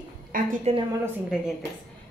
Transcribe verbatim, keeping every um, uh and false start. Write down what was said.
Aquí tenemos los ingredientes.